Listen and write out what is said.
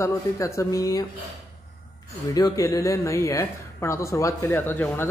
चालू होती, त्याचं मी व्हिडिओ केलेले नाही आहे, पण आता सुरुवात केली. आता जेवणाचा.